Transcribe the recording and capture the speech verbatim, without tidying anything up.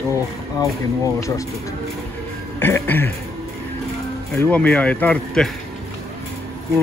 Oo auki nuo osastot. Ja juomia ei tarvitse. Mulla